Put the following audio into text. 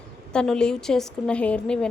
తను లీవ్ చేసుకున్న హెయిర్ని.